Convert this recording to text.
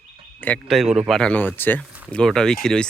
একটাই গরু পাঠানো হচ্ছে, গরুটা বিক্রি হয়েছে।